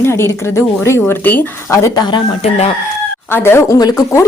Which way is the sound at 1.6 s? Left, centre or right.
Left.